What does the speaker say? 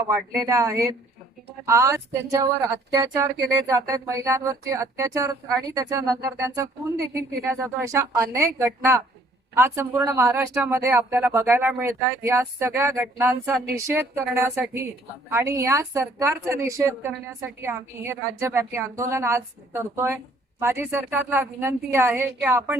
वाढलेल्या आहेत. आज त्यांच्यावर अत्याचार केले जात आहेत, महिलांवरचे अत्याचार आणि त्याच्यानंतर त्यांचा खून देखील केला जातो. अशा अनेक घटना आज संपूर्ण महाराष्ट्रामध्ये आपल्याला बघायला मिळत आहेत. या सगळ्या घटनांचा निषेध करण्यासाठी आणि या सरकारचा निषेध करण्यासाठी आम्ही हे राज्यव्यापी आंदोलन आज करतोय. माझी सरकारला विनंती आहे की आपण.